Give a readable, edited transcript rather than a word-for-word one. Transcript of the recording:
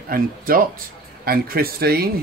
And Dot and Christine.